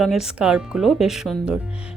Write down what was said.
রঙের স্কার্ফগুলো বেশ সুন্দর।